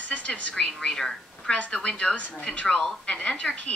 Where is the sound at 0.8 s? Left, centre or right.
Centre.